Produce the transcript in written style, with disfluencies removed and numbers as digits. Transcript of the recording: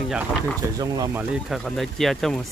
Yam qhov twg tseem zoo los mam li khaws qhov ntawd cia coj mus.